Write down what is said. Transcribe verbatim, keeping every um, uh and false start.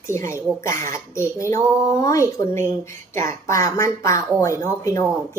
ที่ให้โอกาสเด็กน้อยๆคนหนึ่งจากป่ามันป่าอ้อยเนาะพี่น้อง